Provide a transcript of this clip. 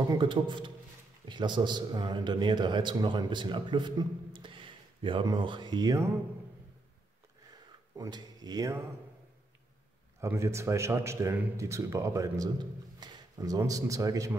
Trocken getupft. Ich lasse das in der Nähe der Heizung noch ein bisschen ablüften. Wir haben auch hier und hier haben wir zwei Schadstellen, die zu überarbeiten sind. Ansonsten zeige ich mal.